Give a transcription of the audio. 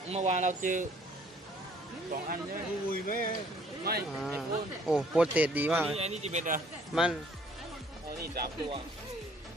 เมื่อวานเราเจอสองอันใช่ไหม ไม่ไอโฟน โอ้ process ดีมากเลย ไอ้นี่11อ่ะ มัน อ๋อนี่สามตัว